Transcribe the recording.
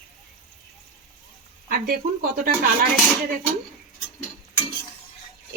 আর দেখুন কতটা কালার এসেছে, দেখুন।